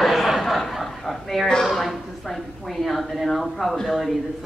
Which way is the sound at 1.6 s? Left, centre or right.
Centre.